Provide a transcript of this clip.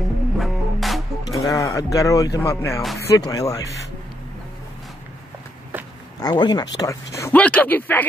I gotta wake them up now. Freak my life. I'm waking up, Scarface. Wake up, you faggot!